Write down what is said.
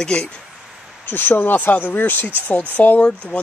The gate. Just showing off how the rear seats fold forward. The one